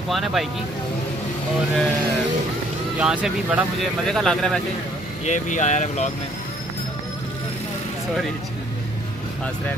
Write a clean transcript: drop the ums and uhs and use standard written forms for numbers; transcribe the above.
दुकान है भाई की और यहाँ से भी बड़ा मुझे मज़े का लग रहा है। वैसे ये भी आया है व्लॉग में, सॉरी हंस रहा है।